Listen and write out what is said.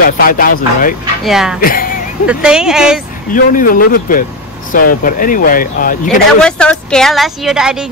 Got 5,000, right? Yeah. The thing is, You only need a little bit. So, but anyway, you can I was so scared last year that I didn't.